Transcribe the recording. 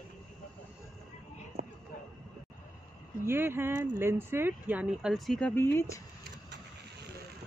ये है लिनसीड यानी अलसी का बीज।